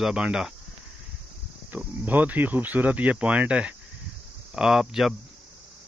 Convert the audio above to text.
बांडा। तो बहुत ही खूबसूरत ये पॉइंट है। आप जब